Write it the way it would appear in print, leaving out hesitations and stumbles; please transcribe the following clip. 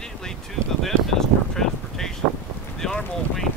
Immediately to the then Minister of Transportation, the Honorable Wayne